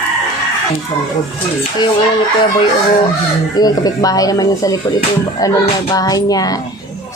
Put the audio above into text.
Ito yung ano ni Kuya Boy Uho. Yung kapitbahay naman yung sa likod. Ito yung ano niya, bahay niya.